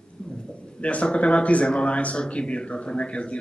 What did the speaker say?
De ezt akkor te már tizenvalahányszor kibírtad, hogy ne kezdjél.